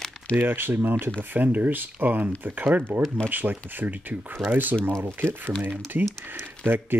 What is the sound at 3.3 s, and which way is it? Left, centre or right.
Speech, right.